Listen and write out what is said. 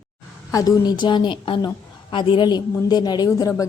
ಅದು ನಿಜಾನೇ ಅನು. ಅದಿರಲಿ, ಮುಂದೆ ನಡೆಯುವುದರ ಬಗ್ಗೆ.